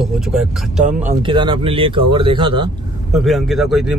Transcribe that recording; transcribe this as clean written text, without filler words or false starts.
हो चुका है खत्म। अंकिता ने अपने लिए कवर देखा था, पर फिर अंकिता को इतनी।